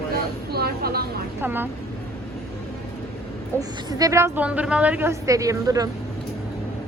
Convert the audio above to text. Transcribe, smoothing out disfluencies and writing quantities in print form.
Sular falan var. Tamam. Of, size biraz dondurmaları göstereyim, durun.